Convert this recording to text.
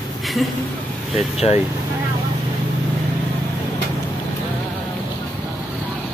Pechay.